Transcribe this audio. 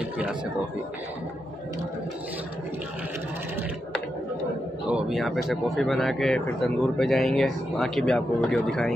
के हाथ से कॉफ़ी। तो अभी यहाँ पे से कॉफ़ी बना के फिर तंदूर पे जाएंगे, वहाँ की भी आपको वीडियो दिखाएंगे।